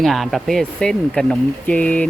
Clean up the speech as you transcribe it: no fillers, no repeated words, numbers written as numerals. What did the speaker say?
งานประเภทเส้นขนมจีน